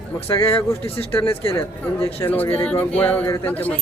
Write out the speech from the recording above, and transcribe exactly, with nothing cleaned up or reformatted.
मग सगळ्या ह्या गोष्टी सिस्टरनेच केल्यात, इंजेक्शन वगैरे किंवा गोळ्या वगैरे त्यांच्या?